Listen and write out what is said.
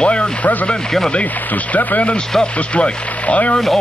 Wired President Kennedy to step in and stop the strike. Iron.